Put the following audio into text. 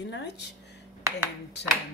Spinach and